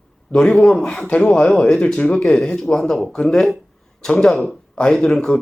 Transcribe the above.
놀이공원 막 데리고 가요. 애들 즐겁게 해주고 한다고. 근데 정작 아이들은 그